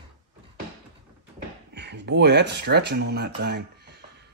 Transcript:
Boy, that's stretching on that thing.